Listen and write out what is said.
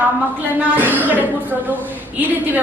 ಆ ಮಕ್ಕಳನ್ನ ಹಿಂದ್ಗಡೆ ಕೂರಿಸೋದು, ಈ ರೀತಿ.